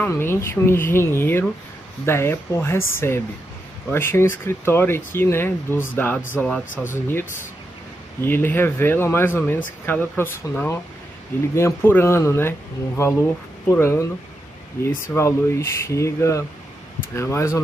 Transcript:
Geralmente um engenheiro da Apple recebe. Eu achei um escritório aqui, né, dos dados lá dos Estados Unidos, e ele revela mais ou menos que cada profissional ele ganha por ano, né, um valor por ano, e esse valor aí chega a mais ou